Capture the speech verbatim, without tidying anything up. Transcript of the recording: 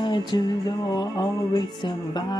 To go, always survive.